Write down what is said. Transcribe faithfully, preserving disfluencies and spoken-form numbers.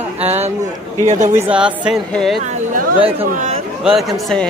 And here the with us, Senhead. Hello, welcome, welcome, Senhead.